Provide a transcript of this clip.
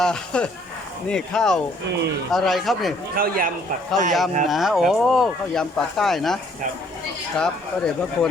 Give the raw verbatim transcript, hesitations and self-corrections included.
นี่ข้าว อืม อะไรครับนี่ ข้าวยำปักใต้ ข้าวยำนะ โอ้ข้าวยำปากใต้นะ ครับ ครับพระเดชพระคุณ